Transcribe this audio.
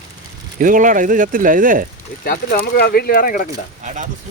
ഇത് കൊള്ളാടാ, ഇത് ചത്തില്ല. ഇത് ചത്തില്ല, നമുക്ക് വീട്ടിൽ വേറെ കിടക്കണ്ട.